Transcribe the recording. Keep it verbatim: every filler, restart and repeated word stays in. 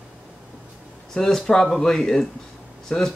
So this probably is, so this.